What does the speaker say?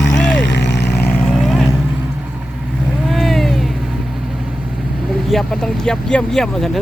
เฮ้ย เฮ้ย มันต้องเหยียบ มันต้องเหยียบ เยี่ยม เยี่ยม ว่าซั่น